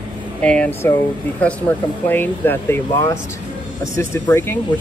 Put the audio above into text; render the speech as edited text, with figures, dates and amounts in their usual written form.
And so the customer complained that they lost assisted braking, which